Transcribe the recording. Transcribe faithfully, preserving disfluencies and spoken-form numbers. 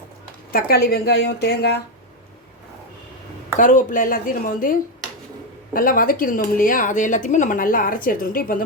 தக்காளி, வெங்காயம், தேங்காய், கருவேப்பிலை எல்லாத்தையும் நம்ம வந்து நல்லா வதக்கியிருந்தோம் இல்லையா, அதை எல்லாத்தையுமே நம்ம நல்லா அரைச்சி எடுத்துகிட்டு இப்போ வந்து.